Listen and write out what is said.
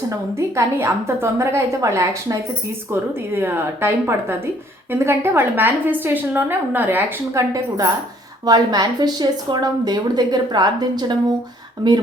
ఉంది. కానీ అంత తొందరగా అయితే వాళ్ళు యాక్షన్ అయితే తీసుకోరు, ఇది టైం పడుతుంది. ఎందుకంటే వాళ్ళు మేనిఫెస్టేషన్లోనే ఉన్నారు. యాక్షన్ కంటే కూడా వాళ్ళు మేనిఫెస్ట్ చేసుకోవడం, దేవుడి దగ్గర ప్రార్థించడము, మీరు.